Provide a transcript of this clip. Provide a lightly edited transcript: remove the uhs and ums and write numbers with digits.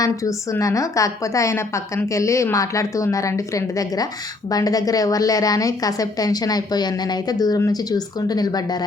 అని చూస్తున్నాను. కాకపోతే ఆయన పక్కనకి వెళ్ళి మాట్లాడుతూ ఉన్నారండి ఫ్రెండ్ దగ్గర. బండి దగ్గర ఎవరు లేరా అని కాసేపు టెన్షన్ అయిపోయాను నేనైతే. దూరం నుంచి చూసుకుంటూ నిలబడ్డారు.